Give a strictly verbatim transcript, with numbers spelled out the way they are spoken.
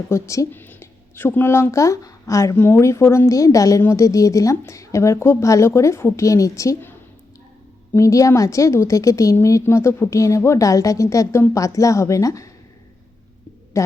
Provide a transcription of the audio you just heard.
করছি। শুকনো লঙ্কা আর মৌরি ফোড়ন দিয়ে ডালের মধ্যে দিয়ে দিলাম। এবার খুব ভালো করে ফুটিয়ে নিচ্ছি। মিডিয়াম আছে, দু থেকে তিন মিনিট মতো ফুটিয়ে নেব। ডালটা কিন্তু একদম পাতলা হবে না।